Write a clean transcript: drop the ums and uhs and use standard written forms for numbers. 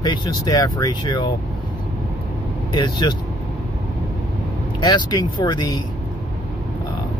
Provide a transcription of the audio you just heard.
Patient staff ratio is just asking for the